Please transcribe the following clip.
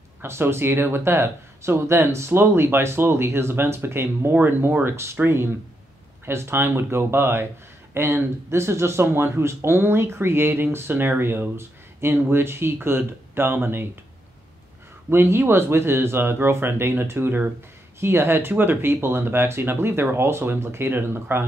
associated with that. So then, slowly by slowly, his events became more and more extreme as time would go by. And this is just someone who's only creating scenarios in which he could dominate. When he was with his girlfriend, Dana Tudor, he had two other people in the backseat, and I believe they were also implicated in the crime.